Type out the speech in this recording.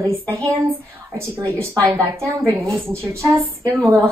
Release the hands, articulate your spine back down, bring your knees into your chest, give them a little